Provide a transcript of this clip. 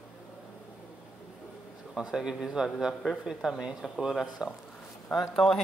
Você consegue visualizar perfeitamente a coloração. Então a